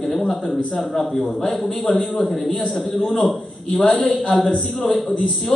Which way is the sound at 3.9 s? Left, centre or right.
Left.